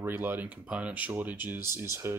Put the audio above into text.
Reloading component shortage is hurting.